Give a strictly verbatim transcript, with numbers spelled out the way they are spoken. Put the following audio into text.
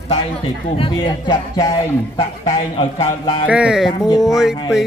តែងតែគូសវាសចាត់ចែងតាក់តែងឲ្យកើតឡើង គេមួយពីរ។